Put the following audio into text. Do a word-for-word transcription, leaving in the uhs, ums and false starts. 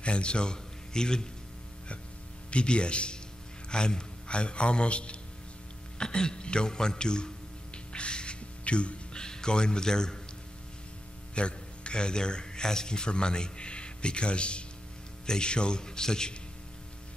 And so even uh, P B S, I'm I almost don't want to to go in with their their uh, their asking for money, because they show such.